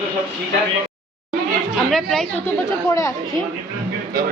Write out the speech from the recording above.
আমরা প্রায় কত বছর পরে আসছি।